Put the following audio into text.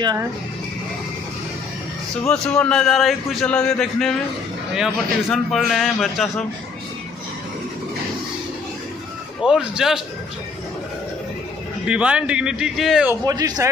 है। सुबह सुबह नज़ारा ही कुछ अलग है देखने में। यहाँ पर ट्यूशन पढ़ रहे हैं बच्चा सब और just divine dignity के अपोजिट साइड।